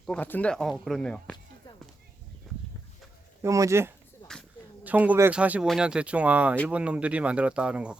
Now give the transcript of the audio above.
것 같은데, 그렇네요. 이거 뭐지? 1945년 대충, 아, 일본 놈들이 만들었다는 것.